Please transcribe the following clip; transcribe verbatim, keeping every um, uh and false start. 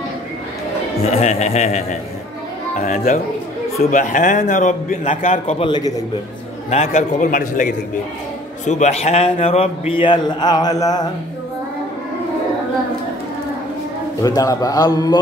হ্যাঁ হ্যাঁ হ্যাঁ হ্যাঁ হ্যাঁ হ্যাঁ যাও। সুবহান রব্বি, নাক আর কপাল লেগে থাকবে, নাক আর কপাল মাটির সাথে লেগে থাকবে। সুবহান রব্বিয়াল আ'লা। এবার দাঁড়াবা। আল্লাহ।